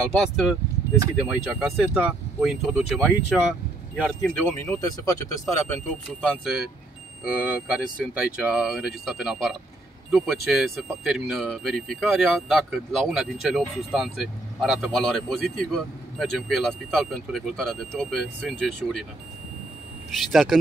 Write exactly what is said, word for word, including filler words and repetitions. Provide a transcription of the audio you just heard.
Albastră, deschidem aici caseta, o introducem aici, iar timp de opt minute se face testarea pentru opt substanțe uh, care sunt aici înregistrate în aparat. După ce se termină verificarea, dacă la una din cele opt substanțe arată valoare pozitivă, mergem cu el la spital pentru recoltarea de probe, sânge și urină. Și dacă